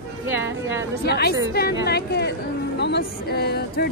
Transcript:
Yeah. There's Yeah, I spent like almost 30.